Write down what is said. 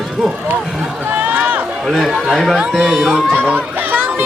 가지고 원래 라이브 할 때 이런 저런.